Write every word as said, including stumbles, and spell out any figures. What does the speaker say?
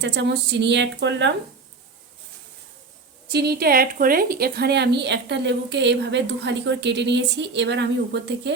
চা চামচ চিনি অ্যাড করলাম। চিনিটা অ্যাড করে এখানে আমি একটা লেবুকে এইভাবে দুফালি করে কেটে নিয়েছি। এবার আমি উপর থেকে।